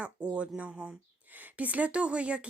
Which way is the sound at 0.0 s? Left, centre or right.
Right.